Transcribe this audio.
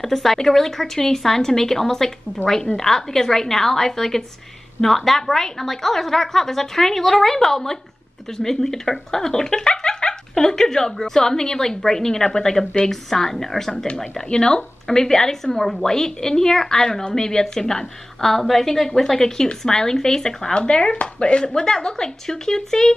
At the side, like a really cartoony sun to make it almost like brightened up, because right now I feel like it's not that bright. And I'm like, oh, there's a dark cloud. There's a tiny little rainbow. I'm like, but there's mainly a dark cloud. I'm like, good job, girl. So I'm thinking of like brightening it up with like a big sun or something like that, you know? Or maybe adding some more white in here. I don't know, maybe at the same time. But I think like with like a cute smiling face, a cloud there. But would that look like too cutesy?